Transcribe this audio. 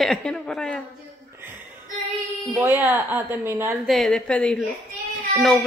Viene por allá. Voy a terminar de despedirlo. Nos